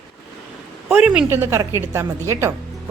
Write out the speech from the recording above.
ഒരു മിനിറ്റ് ഒന്ന് കറക്കിയെടുത്താൽ മതി കേട്ടോ.